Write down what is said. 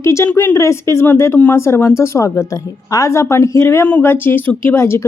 Kitchen queen रेसिपीजमध्ये तुम्हा सर्वांचं स्वागत आहे. आज आपण हिरव्या मुगाची सुकी भाजी.